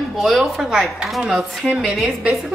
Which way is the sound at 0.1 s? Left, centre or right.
Centre.